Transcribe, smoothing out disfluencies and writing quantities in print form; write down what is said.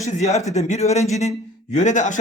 Ziyaret eden bir öğrencinin yörede.